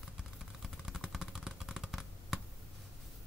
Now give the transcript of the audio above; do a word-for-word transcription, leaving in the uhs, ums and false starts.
(no speech)